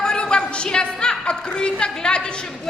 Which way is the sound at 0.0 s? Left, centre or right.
Centre.